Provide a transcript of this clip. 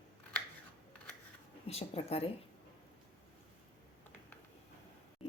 अशा प्रकारे.